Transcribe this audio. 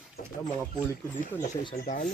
Ito, mga pulit ko dito, nasa 100.